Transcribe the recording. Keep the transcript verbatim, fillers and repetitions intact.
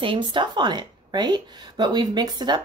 Same stuff on it, right? But we've mixed it up.